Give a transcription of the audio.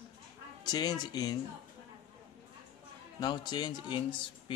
Change in speed.